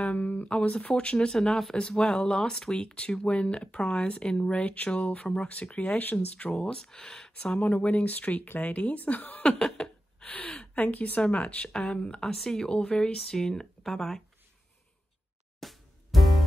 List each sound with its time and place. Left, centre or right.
0.0 s speech: left
5.5 s speech: left
6.5 s speech: centre
7.5 s speech: left
9.6 s a sound: centre
10.2 s a sound: left
10.8 s speech: left; by 12.3 s centre
12.3 s speech: centre
15.6 s music: centre